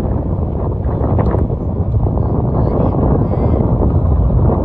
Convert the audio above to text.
Quá đẹp quá.